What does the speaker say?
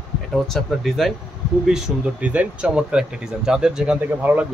এটা হচ্ছে আপনার ডিজাইন, খুবই সুন্দর ডিজাইন, চমৎকার একটা ডিজাইন। যাদের যেখান থেকে ভালো লাগবে।